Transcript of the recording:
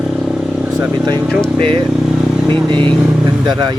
Sabi tayong chope, meaning nandara.